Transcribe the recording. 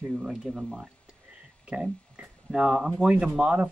To a given line. Okay. Now I'm going to modify.